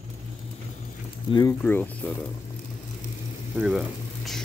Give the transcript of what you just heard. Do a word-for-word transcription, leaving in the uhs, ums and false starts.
New grill setup. Look at that.